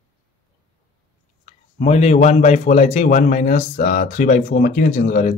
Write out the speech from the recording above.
मैले 1/4लाई चाहिँ 1 माइनस 3/4मा किन चेन्ज गरेँ?